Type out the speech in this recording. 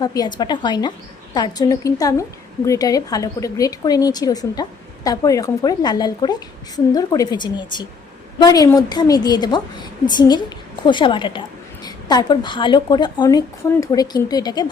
বা পেঁয়াজ বাটা হয় না, তার জন্য কিন্তু আমি গ্রেটারে ভালো করে গ্রেট করে নিয়েছি রসুনটা। তারপর এরকম করে লাল লাল করে সুন্দর করে ভেজে নিয়েছি। এবার এর মধ্যে আমি দিয়ে দেবো ঝিঙের খোসা বাটাটা। তারপর ভালো করে অনেকক্ষণ ধরে কিন্তু এটাকে